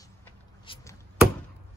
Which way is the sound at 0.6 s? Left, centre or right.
Centre.